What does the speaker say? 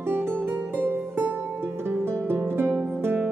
(no speech)